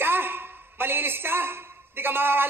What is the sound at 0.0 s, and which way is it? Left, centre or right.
A man's voice, right.